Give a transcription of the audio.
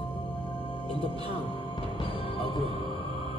In the power of love.